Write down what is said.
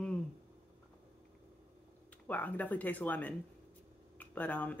Wow, I can definitely taste the lemon, but